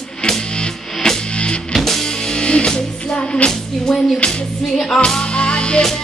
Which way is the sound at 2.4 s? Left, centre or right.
Left.